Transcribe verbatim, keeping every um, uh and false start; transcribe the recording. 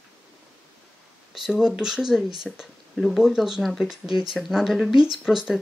Все от души зависит. Любовь должна быть к детям. Надо любить просто.